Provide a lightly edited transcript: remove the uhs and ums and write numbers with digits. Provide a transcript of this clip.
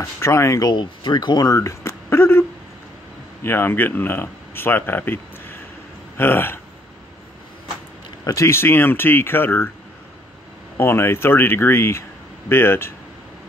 Triangle, three-cornered. Yeah, I'm getting slap happy. A TCMT cutter on a 30-degree bit.